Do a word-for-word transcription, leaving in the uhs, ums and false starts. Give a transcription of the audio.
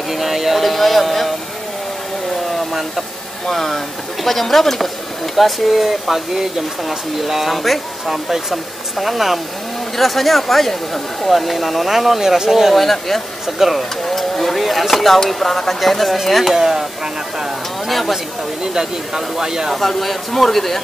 Daging ayam. Oh, daging ayam ya. Wah, mantep. Mantep. Buka jam berapa nih, Bos? Buka sih pagi jam setengah sembilan. Sampai? Sampai setengah enam. Oh, rasanya apa aja nih, Bos Andri? Wah, ini nano-nano nih rasanya. nih. Oh, Enak ya. Seger. Oh, gurih, asin. Betawi peranakan Chinese nih ya. Iya, peranakan. Oh, ini apa nih? Betawi ini daging kaldu ayam. Oh, kaldu ayam semur gitu ya.